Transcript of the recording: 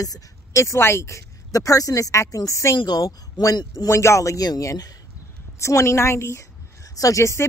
It's like the person is acting single when y'all a union. 2090. So just sit.